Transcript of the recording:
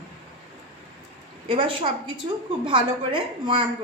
এবার সব কিছু খুব ভালো করে ময়াম।